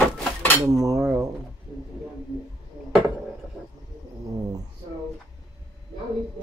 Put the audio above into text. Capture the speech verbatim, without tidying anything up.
Tomorrow. Mm.